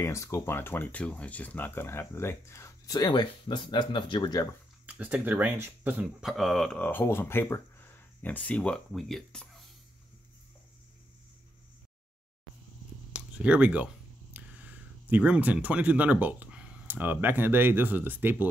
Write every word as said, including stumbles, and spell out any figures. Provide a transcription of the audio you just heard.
And scope on a twenty-two. It's just not gonna happen today. So anyway, that's, that's enough jibber jabber. Let's take it to the range, put some uh, uh, holes in paper, and see what we get. So here we go. The Remington twenty-two Thunderbolt. Uh, back in the day, this was the staple.